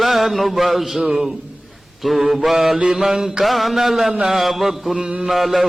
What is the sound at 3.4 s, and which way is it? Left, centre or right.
A man's voice, centre.